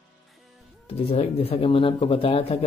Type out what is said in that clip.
तो जैसा कि मैंने आपको बताया था कि।